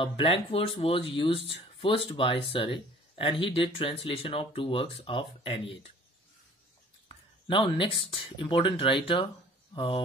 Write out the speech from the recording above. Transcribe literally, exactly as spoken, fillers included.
Blank verse was used first by Surrey and he did translation of two works of Aeneid. Now next important writer uh,